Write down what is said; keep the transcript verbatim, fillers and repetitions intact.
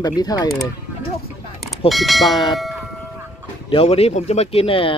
แบบนี้เท่าไหร่เอ่ย อันนี้หกสิบบาท หกสิบบาท เดี๋ยววันนี้ผมจะมากินเนี่ย